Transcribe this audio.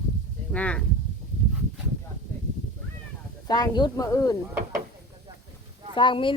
น่ะ สร้างหยุดมื้ออื่น สร้างมิน